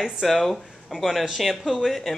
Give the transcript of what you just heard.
So I'm going to shampoo it and